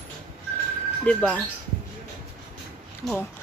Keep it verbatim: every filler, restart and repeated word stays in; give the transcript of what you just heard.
'Di ba? Oh.